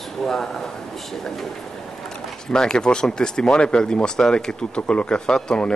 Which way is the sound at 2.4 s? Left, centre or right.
Centre.